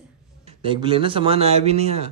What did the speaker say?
देख भी लेना, सामान आया भी नहीं आया।